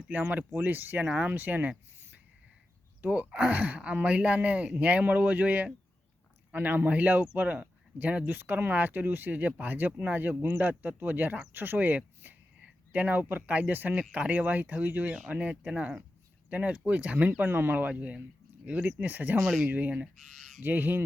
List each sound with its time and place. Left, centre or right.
0.1 s speech: right
3.1 s speech: centre
3.5 s speech: right
19.4 s speech: centre
19.7 s speech: right